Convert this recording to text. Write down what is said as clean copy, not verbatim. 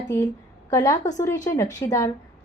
कलाकुसरीचे नक्षीदार.